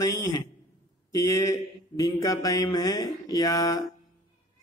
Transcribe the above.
नहीं है कि ये दिन का टाइम है या।